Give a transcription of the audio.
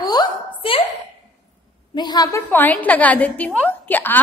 वो सिर्फ मैं यहाँ पर पॉइंट लगा देती हूँ कि आप।